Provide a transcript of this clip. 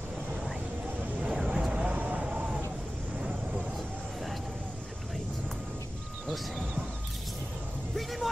Bullets faster than blades. We'll see.